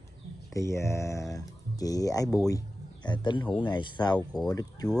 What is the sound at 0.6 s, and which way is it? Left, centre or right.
Speech, centre.